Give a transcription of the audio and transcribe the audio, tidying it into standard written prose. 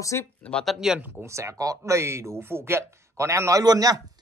Ship và tất nhiên cũng sẽ có đầy đủ phụ kiện. Còn em nói luôn nhá.